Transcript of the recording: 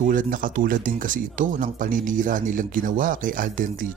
Tulad na katulad din kasi ito ng paninira nilang ginawa kay Alden.